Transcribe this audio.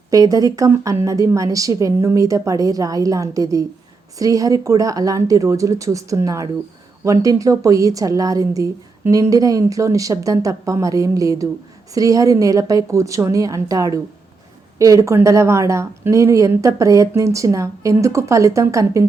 పేదరికం అన్నది మనిషి వెన్నుమీద పడే రాయిలాంటిది. శ్రీహరి కూడా అలాంటి రోజులు చూస్తున్నాడు. వంటింట్లో పొయ్యి చల్లారింది. నిండిన ఇంట్లో నిశ్శబ్దం తప్ప మరేం లేదు. శ్రీహరి నేలపై కూర్చొని అంటాడు. ఏడుకొండలవాడా! నేను ఎంత ప్రయత్నించినా ఎందుకు ఫలితం కనిపించ.